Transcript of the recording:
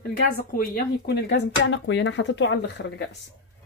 الغاز قوية، يكون الغاز نتاعنا قوي، أنا حطيته على الآخر الغاز.